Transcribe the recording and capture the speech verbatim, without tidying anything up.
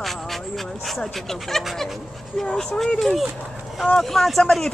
Oh, you are such a good boy. You're a sweetie. Oh, come on, somebody. If